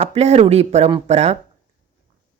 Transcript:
आपल्या रूढी परंपरा.